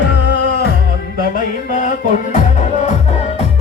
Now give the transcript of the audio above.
అందమైన కొండలలో.